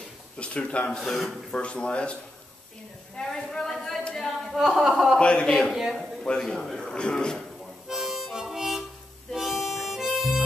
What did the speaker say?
Just two times through, first and last. That was really good, Jill. Play it again. Thank you. Play it again.